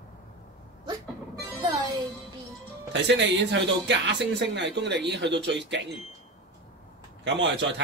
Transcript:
對比。提升力已經去到加星星啦，功力已經去到最勁。咁我哋再睇。